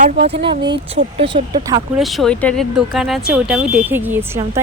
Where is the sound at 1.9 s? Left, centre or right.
Centre.